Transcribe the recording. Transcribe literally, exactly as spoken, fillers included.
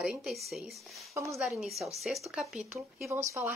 quarenta e seis. Vamos dar início ao sexto capítulo e vamos falar